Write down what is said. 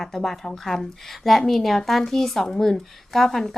ทต่อบาททองคำ และมีแนวต้านที่